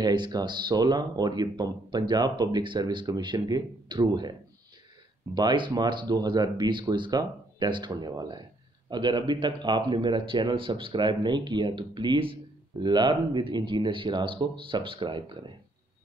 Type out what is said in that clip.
है इसका 16 और ये पंजाब public service commission के थ्रू है। 22 मार्च 2020 को इसका टेस्ट होने वाला है। अगर अभी तक आपने मेरा चैनल सब्सक्राइब नहीं किया तो please learn with engineer Shiraz को सब्सक्राइब करें।